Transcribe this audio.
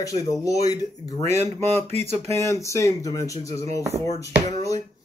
Actually, the Lloyd Grandma pizza pan, same dimensions as an Old Forge generally.